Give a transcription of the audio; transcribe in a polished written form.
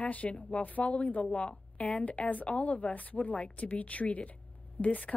While following the law, and as all of us would like to be treated. This